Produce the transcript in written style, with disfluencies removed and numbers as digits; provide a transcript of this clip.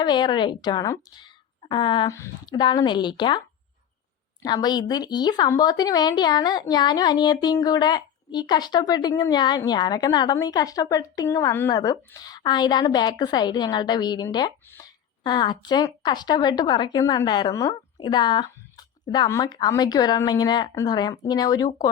വേറൊരു ഐറ്റമാണ്. ഇതാണ് നെല്ലിക്ക. അപ്പോൾ ഇത് ഈ സംഭവത്തിന് വേണ്ടിയാണ് ഞാനും അനിയത്തിയും കൂടെ ഈ കഷ്ടപ്പെട്ടിങ്ങ് ഞാനൊക്കെ നടന്ന് ഈ കഷ്ടപ്പെട്ടിങ്ങ് വന്നത്. ഇതാണ് ബാക്ക് സൈഡ് ഞങ്ങളുടെ വീടിന്റെ. അച്ഛൻ കഷ്ടപ്പെട്ട് പറിക്കുന്നുണ്ടായിരുന്നു. ഇത് അമ്മയ്ക്ക് ഒരെണ്ണം ഇങ്ങനെ എന്താ പറയുക, ഇങ്ങനെ ഒരു.